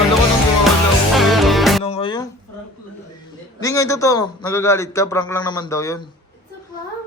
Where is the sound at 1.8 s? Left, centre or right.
Centre.